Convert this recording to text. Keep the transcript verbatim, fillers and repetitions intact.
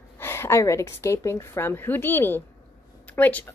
I read Escaping from Houdini, which